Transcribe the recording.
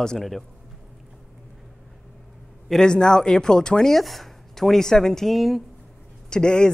Was going to do. It is now April 20th, 2017. Today is